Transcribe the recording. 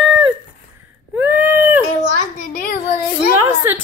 Tooth! Woo! And lost the tooth. Lost a